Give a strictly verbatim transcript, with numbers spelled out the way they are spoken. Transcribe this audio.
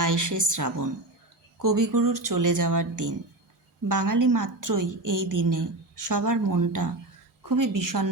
বাইশে শ্রাবণ কবিগুরুর চলে যাওয়ার দিন। বাঙালি মাত্রই এই দিনে সবার মনটা খুবই বিষণ্ণ।